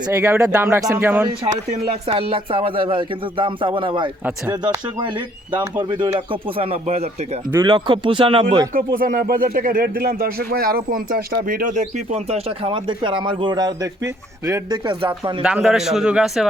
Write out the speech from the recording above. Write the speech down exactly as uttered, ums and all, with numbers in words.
এই গাভিটার দাম রাখছেন কেমন? সাড়ে তিন লাখ চার লাখ চাওয়া যায় ভাই, কিন্তু দাম চাবো না ভাই। আচ্ছা। যে দর্শক ভাই লিখ, দাম পড়বে দুই লক্ষ পঁচানব্বই হাজার টাকা। দুই লক্ষ পঁচানব্বই। দুই লক্ষ পঁচানব্বই হাজার টাকা রেট দিলাম। দর্শক ভাই আরো পঞ্চাশটা ভিডিও দেখবি, পঞ্চাশটা খামার দেখবি, আর আমার গরুটা দেখবি, রেট দেখবি, আর জাত মান দাম দরের সুযোগ আছে।